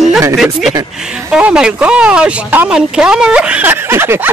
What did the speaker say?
Nothing. Oh my gosh, I'm on camera.